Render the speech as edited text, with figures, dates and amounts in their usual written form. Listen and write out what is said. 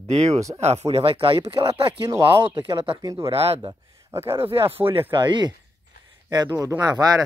Deus, a folha vai cair porque ela está aqui no alto, aqui ela está pendurada. Eu quero ver a folha cair de uma vara.